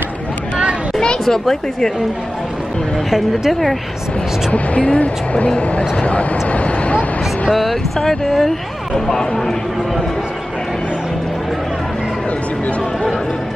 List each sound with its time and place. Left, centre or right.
3.1 s a woman's voice: centre
4.5 s speech: left
8.0 s speech: centre